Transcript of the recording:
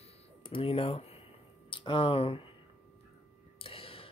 You know.